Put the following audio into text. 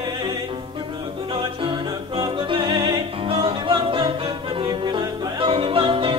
To Brooklyn or China across the bay. Only one comes this particular guy, only one.